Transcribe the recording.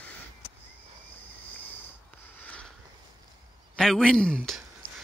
No wind.